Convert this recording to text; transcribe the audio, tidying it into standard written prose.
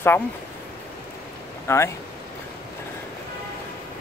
Sống. Đấy.